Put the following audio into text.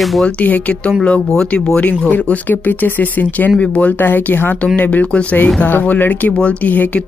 बोलती है कि तुम लोग बहुत ही बोरिंग हो। फिर उसके पीछे से शिनचैन भी बोलता है कि हाँ तुमने बिल्कुल सही कहा। तो वो लड़की बोलती है कि।